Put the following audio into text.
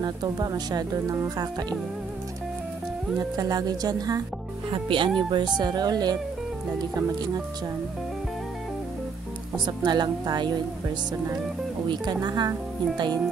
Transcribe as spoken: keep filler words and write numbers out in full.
Na to ba, masyado nang nakakaiyak. Ingat ka lagi dyan ha. Happy anniversary ulit. Lagi ka mag-ingat dyan. Usap na lang tayo in personal. Uwi ka na ha. Hintayin.